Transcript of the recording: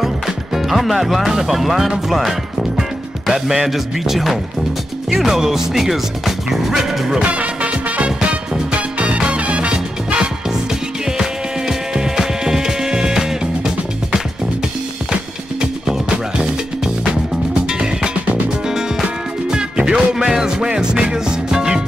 I'm not lying. If I'm lying, I'm flying. That man just beat you home. You know those sneakers grip the road. All right. Yeah. If your old man's wearing sneakers, you